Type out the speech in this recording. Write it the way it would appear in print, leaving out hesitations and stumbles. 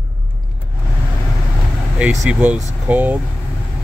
AC blows cold.